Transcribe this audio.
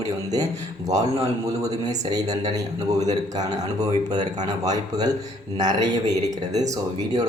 வந்து வாழ்நாள் முழுவதுமே சிறை தண்டனை அனுபவிப்பதற்கான வாய்ப்புகள் நிறையவே இருக்கிறது. ஸோ வீடியோட.